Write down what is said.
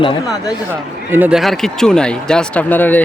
না, এনে দেখার কিচ্ছু নাই, জাস্ট আপনারা।